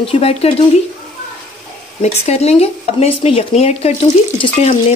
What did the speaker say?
Cube add कर दूंगी, mix कर लेंगे। अब मैं इसमें यखनी ऐड कर दूंगी जिसमें हमने